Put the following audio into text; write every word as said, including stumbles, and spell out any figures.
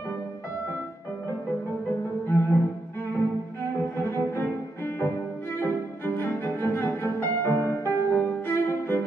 (no speech)